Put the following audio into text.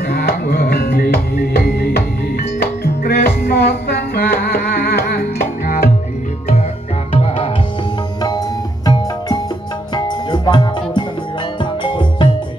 Kawengi tresno tenan nganti tekan pati. Yo pangapunten yo.